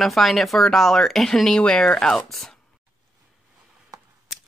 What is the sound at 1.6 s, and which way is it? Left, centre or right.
Speech, left.